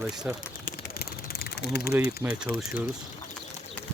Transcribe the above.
Arkadaşlar. Onu buraya yıkmaya çalışıyoruz.